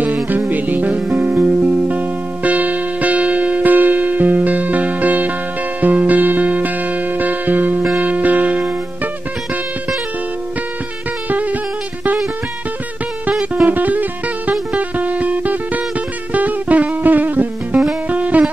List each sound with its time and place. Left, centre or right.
0.0 s music: right
11.2 s music: right
13.3 s music: centre
13.7 s music: right